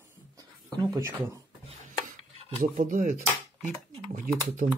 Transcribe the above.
Кнопочка западает, и где-то там.